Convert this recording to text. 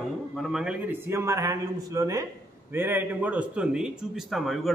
మన మంగళగిరి సిఎంఆర్ హ్యాండ్లూమ్స్లోనే వేరే ఐటెం కూడా వస్తుంది, చూపిస్తాం అవి కూడా.